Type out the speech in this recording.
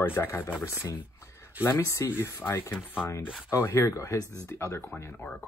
Deck I've ever seen. Let me see if I can find, oh, here we go. Here's the other Kuan Yin Oracle.